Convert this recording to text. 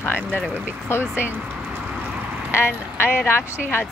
Time that it would be closing. And I had actually had